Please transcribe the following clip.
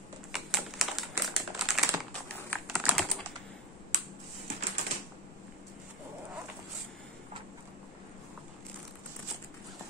(no speech)